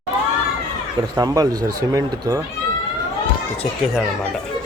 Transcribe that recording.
ఇక్కడ స్తంభాలు చూసారు, సిమెంట్తో చెక్కేశారనమాట.